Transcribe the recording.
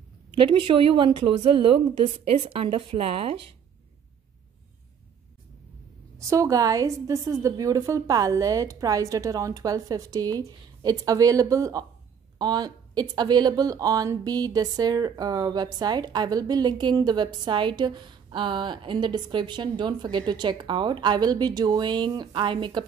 Let me show you one closer look. This is under flash. So guys, this is the beautiful palette priced at around 1250. It's available on BDesir website. I will be linking the website in the description. Don't forget to check out. I will be doing eye makeup.